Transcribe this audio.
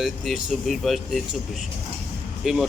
23, 24, 22, 23, 24। এই।